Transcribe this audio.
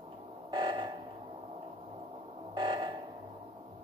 (no speech)